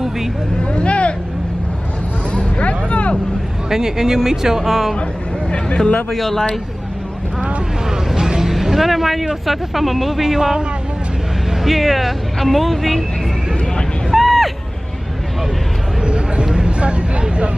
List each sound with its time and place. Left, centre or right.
0.6 s speech: left
2.6 s vehicle: left
3.7 s speech: centre
6.1 s speech: centre
7.9 s speech: centre
11.6 s speech: centre
14.1 s a sound: centre
16.0 s a sound: right
16.4 s vehicle: right